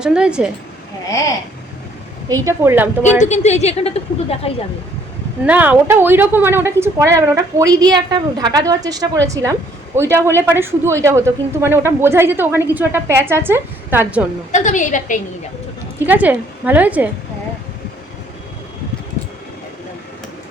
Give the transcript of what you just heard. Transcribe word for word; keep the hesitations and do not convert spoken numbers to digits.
পছন্দ হয়েছে? হ্যাঁ। এইটা করলাম তোমার। কিন্তু কিন্তু এই যে এখানটা তো ফুটো দেখাই যাবে। না, ওটা ওই রকম, মানে ওটা কিছু করা যাবে না। ওটা কড়ি দিয়ে একটা ঢাকা দেওয়ার চেষ্টা করেছিলাম, ওইটা হলে পারে শুধু ওইটা হতো, কিন্তু মানে ওটা বোঝাই যেত ওখানে কিছু একটা প্যাচ আছে, তার জন্য। তাহলে তো আমি এই ব্যাগটাই নিয়ে যাবো। ঠিক আছে, ভালো হয়েছে। হ্যাঁ। একদম।